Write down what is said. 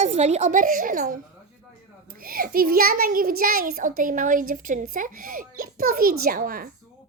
Nazwali oberżyną. Viviana nie wiedziała nic o tej małej dziewczynce i powiedziała.